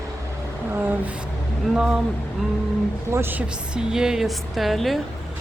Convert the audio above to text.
На площі всієї стелі.